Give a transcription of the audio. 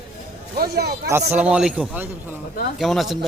আসসালামু আলাইকুম, কেমন আছেন?